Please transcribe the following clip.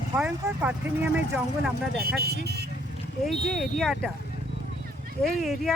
ভয়ঙ্কর পার্থেনিয়ামের জঙ্গল আমরা দেখাচ্ছি। এই যে এরিয়াটা, এই এরিয়া।